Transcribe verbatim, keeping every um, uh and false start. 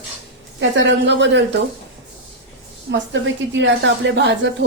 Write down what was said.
त्याचा रंग बदलतो. मस्तपैकी तीळ आता आपले भाजत.